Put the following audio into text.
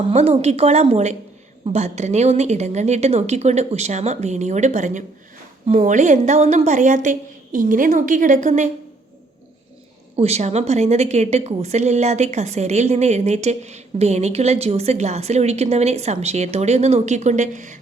അമ്മ നോക്കിക്കോളാം മോളെ. ഭദ്രനെ ഒന്ന് ഇടങ്കണ്ണിട്ട് നോക്കിക്കൊണ്ട് ഉഷാമ വേണിയോട് പറഞ്ഞു. മോളെ എന്താ ഒന്നും പറയാത്തെ, ഇങ്ങനെ നോക്കി കിടക്കുന്നേ? ഉഷാമ പറയുന്നത് കേട്ട് കൂസലില്ലാതെ കസേരയിൽ നിന്ന് എഴുന്നേറ്റ് വേണിക്കുള്ള ജ്യൂസ് ഗ്ലാസ്സിൽ ഒഴിക്കുന്നവനെ സംശയത്തോടെ ഒന്ന് നോക്കിക്കൊണ്ട്